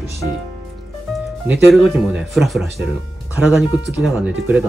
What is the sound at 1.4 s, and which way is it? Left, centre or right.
Speech, centre.